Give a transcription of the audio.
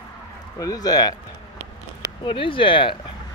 What is that? What is that?